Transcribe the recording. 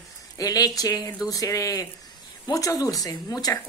leche, el dulce de muchos dulces, muchas cosas.